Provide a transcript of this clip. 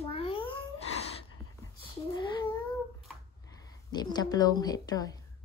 One, two. Điểm chập luôn hết rồi.